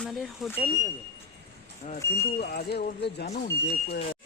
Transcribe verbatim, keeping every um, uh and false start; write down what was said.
আমাদের হোটেল। হ্যাঁ, কিন্তু আগে ওদের জানুন যে।